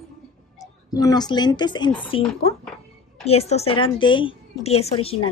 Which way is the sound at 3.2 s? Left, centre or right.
Left.